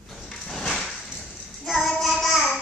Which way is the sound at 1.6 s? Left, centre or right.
Centre.